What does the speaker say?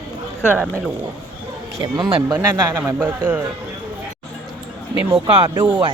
คืออะไรไม่รู้ เขียนมาเหมือนเบอร์หน้าตาแต่เหมือนเบอร์เกอร์ มีหมูกรอบด้วย